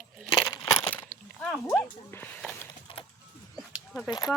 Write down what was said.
อ้าว เราไปเฝ้า